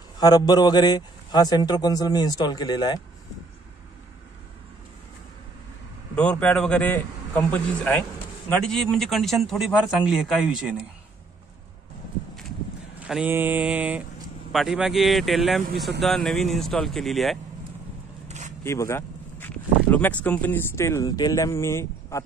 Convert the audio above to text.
हा रब्बर वगैरे, हा सेंटर कन्सोल मी इन्स्टॉल केलेला आहे. डोअर पॅड वगैरे कंपनीच आहे. गाडीची म्हणजे कंडिशन थोडीफार चांगली आहे, काही विषय नाही. आणि पाठीमागे टेल लॅम्प मी सुद्धा नवीन इन्स्टॉल केलेली आहे. ही बघा, लुमॅक्स company tail lamp मी.